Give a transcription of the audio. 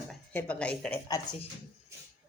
हे बघा इकडे आजी.